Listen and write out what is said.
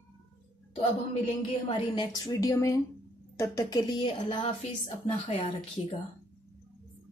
तो अब हम मिलेंगे हमारी नेक्स्ट वीडियो में, तब तक के लिए अल्लाह हाफिज़, अपना ख्याल रखिएगा।